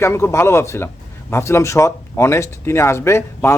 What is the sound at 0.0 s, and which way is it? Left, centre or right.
Speech, left.